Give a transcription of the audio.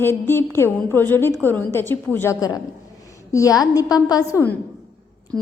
दीप ठेवून प्रज्वलित करून त्याची पूजा करावी. या दीपांपासून.